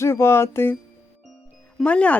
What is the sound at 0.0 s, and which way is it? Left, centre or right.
Speech, left.